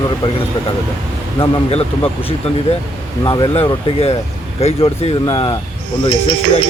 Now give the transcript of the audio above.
ಪರಿಗಣಿಸಬೇಕಾಗುತ್ತೆ. ನಮಗೆಲ್ಲ ತುಂಬ ಖುಷಿ ತಂದಿದೆ. ನಾವೆಲ್ಲ ಒಟ್ಟಿಗೆ ಕೈ ಜೋಡಿಸಿ ಇದನ್ನು ಒಂದು ಯಶಸ್ವಿಯಾಗಿ.